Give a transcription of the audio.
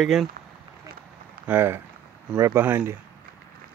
Again? Alright, I'm right behind you.